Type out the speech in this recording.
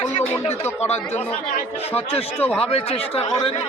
সাফল্যমণ্ডিত করার জন্য সচেষ্টভাবে চেষ্টা করেন।